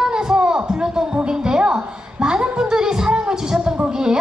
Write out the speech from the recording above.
에서 불렀던 곡인데요. 많은 분들이 사랑을 주셨던 곡이에요.